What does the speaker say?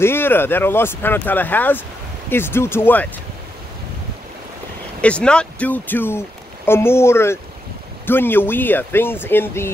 Ghira that Allah subhanahu wa ta'ala has is due to what? It's not due to amur dunyawiyah, things in the